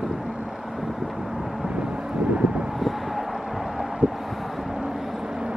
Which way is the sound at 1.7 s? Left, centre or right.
Right.